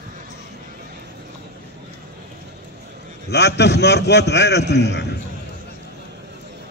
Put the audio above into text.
Latif Norquvvat, g'ayrat qilinglar.